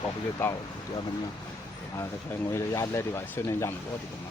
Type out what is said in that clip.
ကော်ဖီလေးသောက် တယောက်နှစ်မျိုး တခြားငွေရလက်တွေပါ ဆွေးနွေးကြမယ်ပေါ့ ဒီပေါ်မှာ။